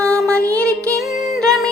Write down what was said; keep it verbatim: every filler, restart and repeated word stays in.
இருக்கின்ற.